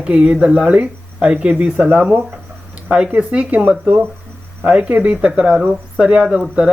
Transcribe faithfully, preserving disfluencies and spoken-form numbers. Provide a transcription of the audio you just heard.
ಆಯ್ಕೆ ಎ ದಲ್ಲಾಳಿ, ಆಯ್ಕೆ ಬಿ ಸಲಾಮು, ಆಯ್ಕೆ ಸಿ ಕಿಮ್ಮತ್ತು, ಆಯ್ಕೆ ಡಿ ತಕರಾರು. ಸರಿಯಾದ ಉತ್ತರ.